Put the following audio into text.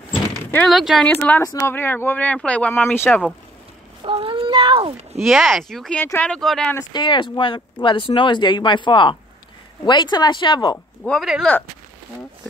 Here, look, Journey. There's a lot of snow over there. Go over there and play while Mommy shovel. Oh, no. Yes, you can't try to go down the stairs while the snow is there. You might fall. Wait till I shovel. Go over there. Look.